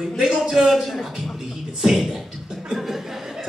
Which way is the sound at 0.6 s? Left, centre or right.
Centre.